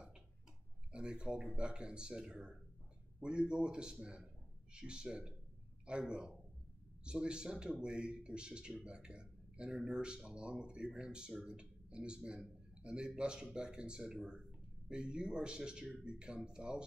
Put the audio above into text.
And they called Rebekah and said to her, "Will you go with this man?" She said, "I will." So they sent away their sister Rebekah and her nurse along with Abraham's servant and his men. And they blessed Rebekah and said to her, "May you, our sister, become thousands.